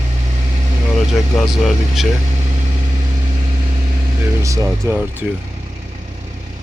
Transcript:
Araca gaz verdikçe devir saati artıyor.